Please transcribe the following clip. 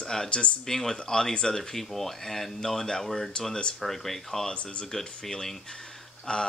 Just being with all these other people and knowing that we're doing this for a great cause is a good feeling.